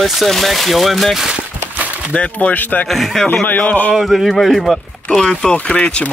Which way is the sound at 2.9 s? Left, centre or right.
Centre.